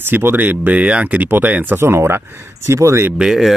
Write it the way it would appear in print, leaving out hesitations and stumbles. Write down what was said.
Si potrebbe, anche di potenza sonora, si potrebbe